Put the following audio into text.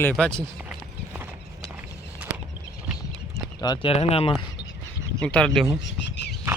લે પાછી. તો અત્યારે ને આમાં ઉતારી દે હું.